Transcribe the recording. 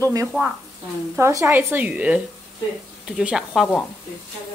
都没化。它要下一次雨，对，它就下化光了。对。